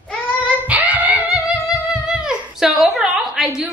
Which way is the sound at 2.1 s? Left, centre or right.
Centre.